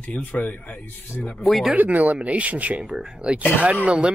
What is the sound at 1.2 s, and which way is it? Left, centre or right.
Speech, left.